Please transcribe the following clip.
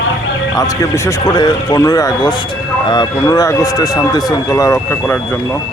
আজকে বিশেষ করে 15ই আগস্ট, 15ই আগস্টের শান্তি শৃঙ্খলা রক্ষা করার জন্য।